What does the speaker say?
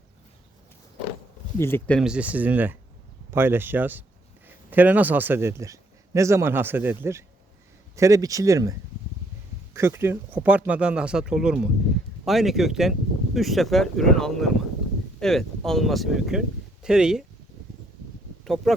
Bildiklerimizi sizinle paylaşacağız. Tere nasıl hasat edilir? Ne zaman hasat edilir? Tere biçilir mi? Kökünü kopartmadan da hasat olur mu? Aynı kökten 3 sefer ürün alınır mı? Evet, alınması mümkün. Tereyi toprak